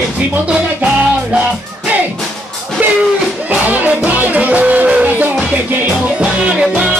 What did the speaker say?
地元だから。パレパレ遊んでけよ。パレパ。